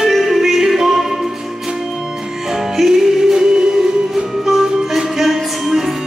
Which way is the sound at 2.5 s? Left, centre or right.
Centre.